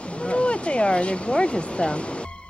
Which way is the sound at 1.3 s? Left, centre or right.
Left.